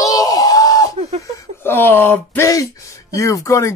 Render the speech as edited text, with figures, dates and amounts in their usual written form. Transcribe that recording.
Oh, B, you've gone and